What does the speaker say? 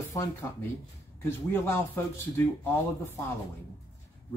Fun company because we allow folks to do all of the following.